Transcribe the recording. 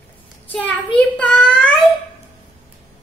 Cherry pie.